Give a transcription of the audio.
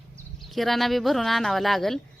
किराणा बी भरून आणावा लागल.